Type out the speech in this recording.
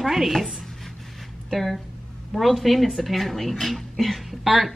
Try these. They're world famous apparently. Aren't